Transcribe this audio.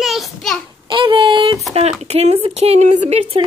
İşte. Evet, kırmızı Ken'imizi bir türlü